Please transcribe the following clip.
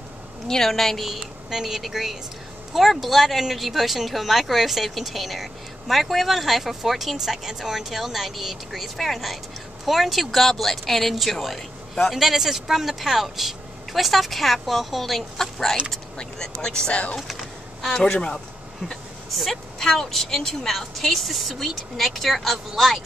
You know, 98 degrees. Pour blood energy potion into a microwave-safe container. Microwave on high for 14 seconds or until 98 degrees Fahrenheit. Pour into goblet and enjoy. And then it says from the pouch. Twist off cap while holding upright, like so. Towards your mouth. Sip pouch into mouth. Taste the sweet nectar of life.